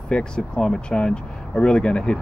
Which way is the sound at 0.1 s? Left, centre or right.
Centre.